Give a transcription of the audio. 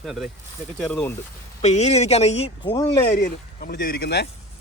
ഇതൊക്കെ ചെറുതുണ്ട്. അപ്പോൾ ഈ രീതിക്കാണ് ഈ ഫുൾ ഏരിയയിലും നമ്മൾ ചെയ്തിരിക്കുന്നത്.